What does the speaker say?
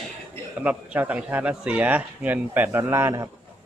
สำหรับชาวต่างชาติและเสียเงิน 8 ดอลลาร์นะครับ